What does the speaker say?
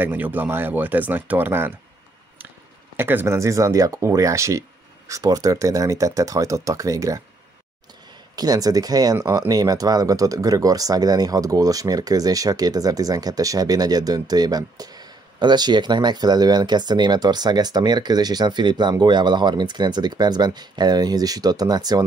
Legnagyobb blamája volt ez nagy tornán. Eközben az izlandiak óriási sporttörténelmi tettet hajtottak végre. 9. helyen a német válogatott Görögország elleni 6 gólos mérkőzése a 2012-es EB negyeddöntőjében. Az esélyeknek megfelelően kezdte Németország ezt a mérkőzést, hiszen Philipp Lahm góljával a 39. percben előnyhöz is jutott a.